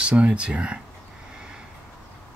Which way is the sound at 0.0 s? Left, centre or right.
Centre.